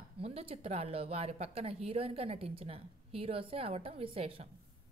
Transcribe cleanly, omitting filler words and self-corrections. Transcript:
ముందు చిత్రాల్లో వారి పక్కన హీరోయిన్గా నటించిన హీరోసే అవటం విశేషం.